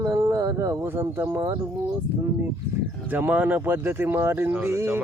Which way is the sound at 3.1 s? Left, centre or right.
Right.